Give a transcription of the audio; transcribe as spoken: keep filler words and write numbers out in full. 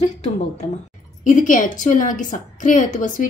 ತುಂಬ ಉತ್ತಮ. ಇದಕ್ಕೆ ಆ್ಯಕ್ಚುಯಲ್ ಆಗಿ ಸಕ್ಕರೆ ಅಥವಾ ಸ್ವೀಟ್.